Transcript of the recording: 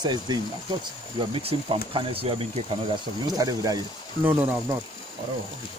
Is doing. I thought you were mixing palm kernel, soybean cake and all that stuff. You don't started with that yet? No, I've not. Oh.